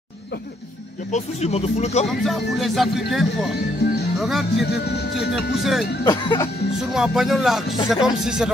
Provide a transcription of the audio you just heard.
Y a pas de souci, moi de fous le camp. Comme ça, vous les Africains, quoi. Regarde, tu étais poussé sur ma bagnole là, c'est comme si c'était.